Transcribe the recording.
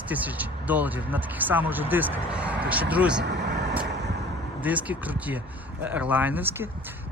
Тисяч доларів на таких самих же дисках. Так що, друзі, диски круті, ерлайнерські.